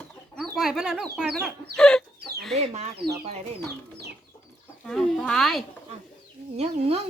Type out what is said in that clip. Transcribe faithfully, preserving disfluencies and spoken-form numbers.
เอาปล่อยไปแล้วลูกปล่อยไปแล้ว อันเด้มากับเขาไปได้นี่ เอาตาย ยังเง